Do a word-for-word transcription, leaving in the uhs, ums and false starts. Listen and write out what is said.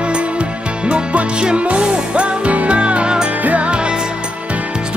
Но почему она опять?